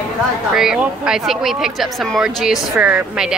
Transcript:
I think we picked up some more juice for my dad.